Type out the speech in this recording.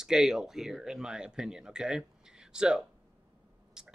Scale here, in my opinion, okay? So,